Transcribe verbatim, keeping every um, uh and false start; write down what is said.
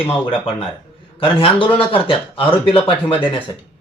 सीमा उघड्या पडणार आहे. कारण हे आंदोलनं करतात आरोपीला पाठिंबा देण्यासाठी.